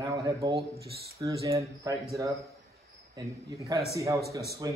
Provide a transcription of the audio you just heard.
Allen head bolt, just screws in, tightens it up, and you can kind of see how it's going to swing.